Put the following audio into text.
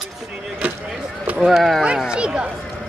Wow. Where'd she go?